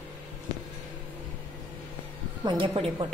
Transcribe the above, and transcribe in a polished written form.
மஞ்சப்பொடி போட்டு.